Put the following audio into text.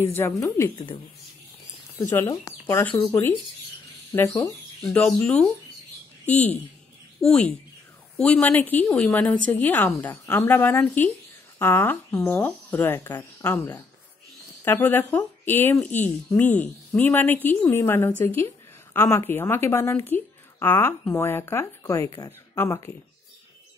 HW লিখতে দেবো। তো চলো পড়া শুরু করি। দেখো, WE we, we মানে কি? উই মানে হচ্ছে গিয়ে আমরা। আমরা বানান কি? আ ম র একার, আমরা। তারপর দেখো ME me, me মানে কি? মি মানে হচ্ছে গিয়ে আমাকে। আমাকে বানান কি? আ ময়াকার কয়কার, আমাকে।